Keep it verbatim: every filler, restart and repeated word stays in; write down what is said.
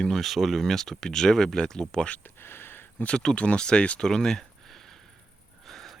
Солью вместо підживи, блядь, лупашити. Ну, це тут воно з цієї сторони.